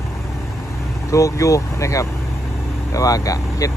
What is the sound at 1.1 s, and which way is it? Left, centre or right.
Speech, left.